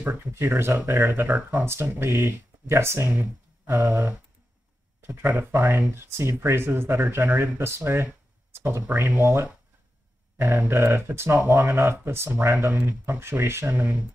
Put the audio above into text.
Supercomputers out there that are constantly guessing to try to find seed phrases that are generated this way. It's called a Brainwallet. And if it's not long enough with some random punctuation and